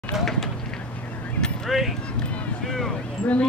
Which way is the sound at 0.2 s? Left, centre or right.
Centre.